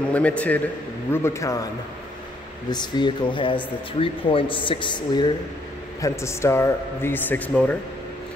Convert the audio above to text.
Limited Rubicon. This vehicle has the 3.6 liter Pentastar V6 motor.